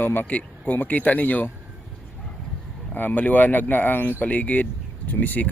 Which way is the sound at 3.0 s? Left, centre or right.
Left.